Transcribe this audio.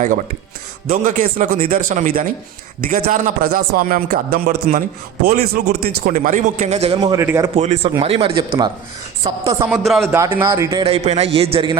కాబట్టి దొంగ కేసులకు నిదర్శనం ఇదని, దిగజారిన ప్రజాస్వామ్యానికి అద్దం పడుతుందని పోలీసులు గుర్తించుకోండి. మరీ ముఖ్యంగా జగన్మోహన్ రెడ్డి గారు పోలీసులకు మరీ మరీ చెప్తున్నారు, సప్త సముద్రాలు దాటినా, రిటైర్డ్ అయిపోయినా, ఏది జరిగినా.